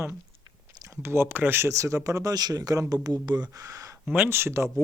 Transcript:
Була б краща цвітопередача, екран би був би менший, да, був.